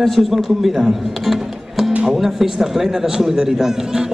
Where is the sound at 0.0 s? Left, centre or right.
Centre.